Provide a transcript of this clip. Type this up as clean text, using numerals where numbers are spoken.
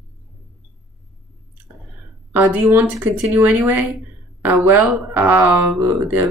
Do you want to continue anyway? Well, the